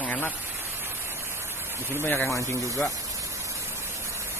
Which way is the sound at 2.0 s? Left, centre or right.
Left.